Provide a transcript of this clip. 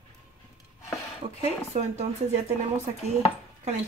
Ok, so entonces ya tenemos aquí calentando.